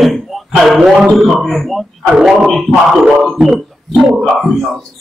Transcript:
I want to come in. I want to be part of what you do. Don't lock me out.